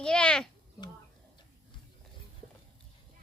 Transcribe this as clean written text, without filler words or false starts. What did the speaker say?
นี่นะ